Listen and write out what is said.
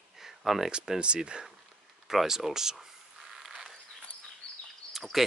Unexpensive price also. Okay.